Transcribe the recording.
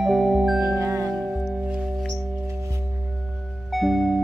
Ayan.